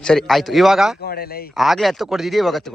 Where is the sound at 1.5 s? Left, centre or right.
Centre.